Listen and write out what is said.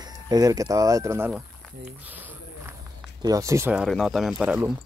Es el que estaba de tronar, va. Sí. Que yo sí soy arruinado también para el humo.